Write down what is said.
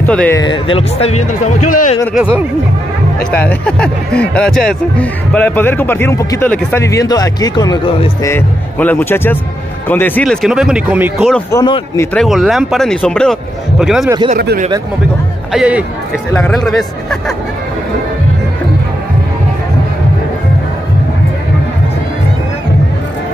De lo que se está viviendo en este momento. Ahí está. Gracias. Para poder compartir un poquito de lo que está viviendo aquí con las muchachas, con decirles que no vengo ni con micrófono, ni traigo lámpara, ni sombrero, porque nada más me bajé de rápido, mira, vean cómo vengo. Ay, ay, ay, la agarré al revés.